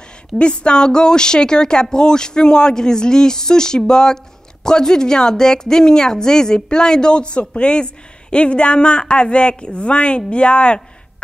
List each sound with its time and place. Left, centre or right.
0.4 s a woman's voice: left